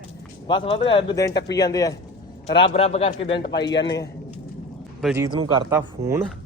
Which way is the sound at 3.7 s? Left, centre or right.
Left.